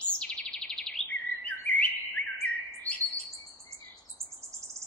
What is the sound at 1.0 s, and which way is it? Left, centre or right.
Bird, centre.